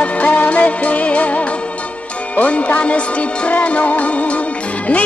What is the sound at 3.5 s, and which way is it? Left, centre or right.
Music, left.